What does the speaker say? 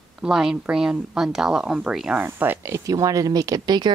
Lion Brand Mandala Ombre yarn. But if you wanted to make it bigger,